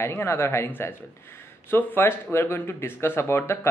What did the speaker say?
Hiring and other hirings as well. So first we are going to discuss about the